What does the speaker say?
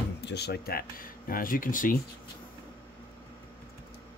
Just like that. Now, as you can see,